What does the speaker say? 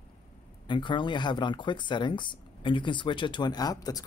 And currently I have it on quick settings, and you can switch it to an app that's